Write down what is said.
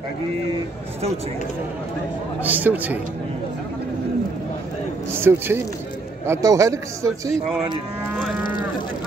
هذه 96. 96. 96 عطاوها لك 96؟ عطاوها لي.